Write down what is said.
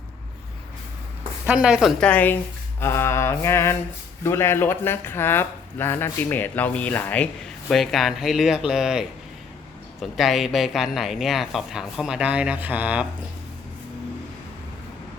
ท่านใดสนใจ งานดูแลรถนะครับ ร้านอัลติเมทเรามีหลายบริการให้เลือกเลย สนใจบริการไหนเนี่ยสอบถามเข้ามาได้นะครับ